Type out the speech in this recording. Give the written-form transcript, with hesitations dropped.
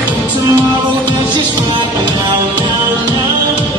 Tomorrow, there's just right now, now, now.